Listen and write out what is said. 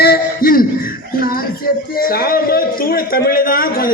இன் நான் செத்தே. சாகும்போது தூய தமிழை தான் கொஞ்சம்.